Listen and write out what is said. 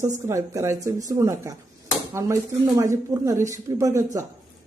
Subscribe करायचं विसरू नका आणि मैत्रिणी, माझी पूर्ण रेसिपी बघत जा.